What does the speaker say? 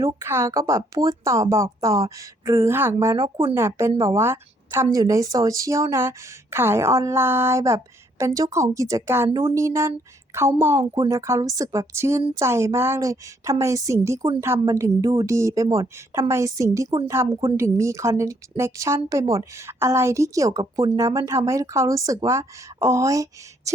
ลูกค้าก็แบบพูดต่อบอกต่อ หรือหากแม้ว่าคุณน่ะเป็นแบบว่าทำอยู่ในโซเชียลนะ ขายออนไลน์แบบเป็นเจ้าของกิจการนู่นนี่นั่น เขามองคุณนะเขารู้สึกแบบชื่นใจมากเลย ทำไมสิ่งที่คุณทำมันถึงดูดีไปหมด ทำไมสิ่งที่คุณทำคุณถึงมีconnection ไปหมด อะไรที่เกี่ยวกับคุณนะ มันทำให้เขารู้สึกว่า โอ๊ย